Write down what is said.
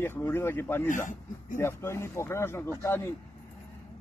Χλωρίδα και πανίδα. Και αυτό είναι υποχρέωση να το κάνει.